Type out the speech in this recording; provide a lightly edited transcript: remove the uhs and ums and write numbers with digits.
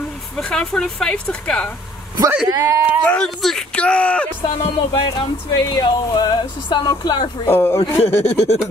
We gaan voor de 50K. 50K! Ze staan allemaal bij raam 2 al, ze staan al klaar voor je. Oh, oké.